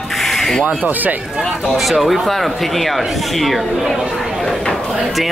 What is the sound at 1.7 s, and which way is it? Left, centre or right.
Speech, centre.